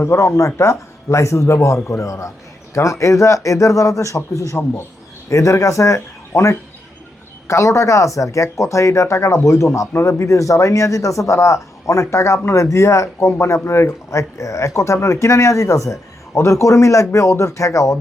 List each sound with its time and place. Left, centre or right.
0.0 s a man's voice: left